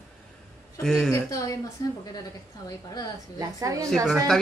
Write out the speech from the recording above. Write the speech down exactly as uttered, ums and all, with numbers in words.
Yo creí que estaba viendo a Seven porque era la que estaba ahí parada. Si La está viendo a Sí, pero la está